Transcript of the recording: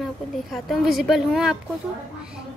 मैं आपको दिखाता हूँ, विजिबल हूँ आपको तो।